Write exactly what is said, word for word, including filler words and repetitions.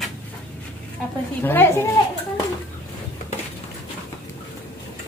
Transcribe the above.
Apa sih? Ayo sini, Lek.